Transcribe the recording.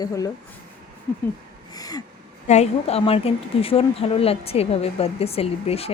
হলো। যাই হোক, আমার কিন্তু ভীষণ ভালো লাগছে এভাবে বার্থডে সেলিব্রেশন।